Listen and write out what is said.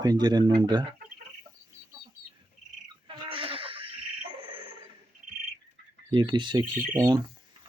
Pencerenin önünde. 7, 8, 10.